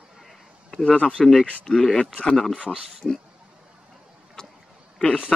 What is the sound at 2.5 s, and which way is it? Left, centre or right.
Speech, right.